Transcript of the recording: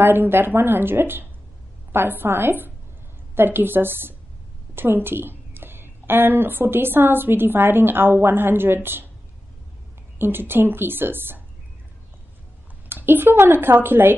Dividing that 100 by 5, that gives us 20. And for deciles, we're dividing our 100 into 10 pieces. If you want to calculate